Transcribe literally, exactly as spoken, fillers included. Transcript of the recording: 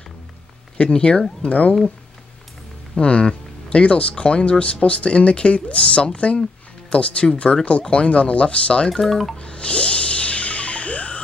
Hidden here? No? Hmm. Maybe those coins were supposed to indicate something? Those two vertical coins on the left side there?